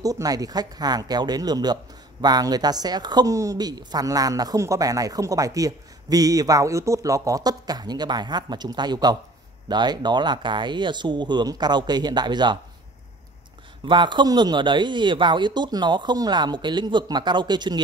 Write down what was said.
YouTube này thì khách hàng kéo đến lườm lượp và người ta sẽ không bị phàn nàn là không có bài này, không có bài kia, vì vào YouTube nó có tất cả những cái bài hát mà chúng ta yêu cầu. Đấy, đó là cái xu hướng karaoke hiện đại bây giờ. Và không ngừng ở đấy thì vào YouTube nó không là một cái lĩnh vực mà karaoke chuyên nghiệp.